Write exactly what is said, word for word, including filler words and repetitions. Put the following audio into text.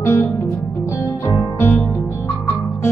(no speech)